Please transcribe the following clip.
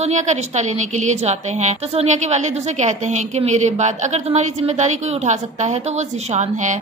सोनिया का रिश्ता लेने के लिए जाते हैं तो सोनिया के वालिद उसे कहते हैं कि मेरे बाद अगर तुम्हारी जिम्मेदारी कोई उठा सकता है तो वो ज़ीशान है।